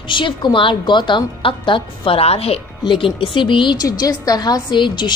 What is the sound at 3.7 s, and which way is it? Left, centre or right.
A woman's voice, left.